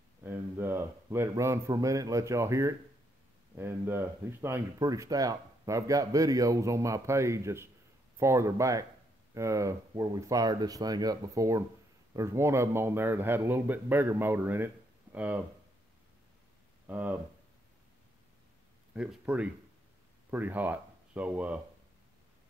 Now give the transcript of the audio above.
And let it run for a minute and let y'all hear it. And these things are pretty stout. I've got videos on my page that's farther back where we fired this thing up before. And there's one of them on there that had a little bit bigger motor in it. It was pretty, pretty hot. So